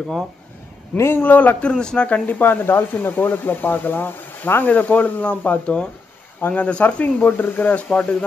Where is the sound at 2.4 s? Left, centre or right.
Left.